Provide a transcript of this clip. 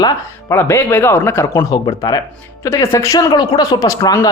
ಬಹಳ ಬೇಗ ಬೇಗ ಅವ್ರನ್ನ ಕರ್ಕೊಂಡು ಹೋಗ್ಬಿಡ್ತಾರೆ. ಜೊತೆಗೆ ಸೆಕ್ಷನ್ಗಳು ಕೂಡ ಸ್ವಲ್ಪ ಸ್ಟ್ರಾಂಗ್.